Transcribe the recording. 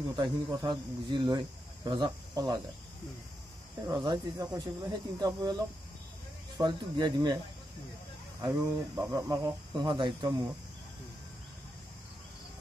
গোটাইখিনি কথা বুজি লৈ ৰজাক ক'লাগে। সেই ৰজাই তেতিয়া কৈছে বোলে, সেই তিনিটা পৰিয়ালক ছোৱালীটোক বিয়া দিমে আৰু বাপেক মাকক পোহা দায়িত্ব মোৰ।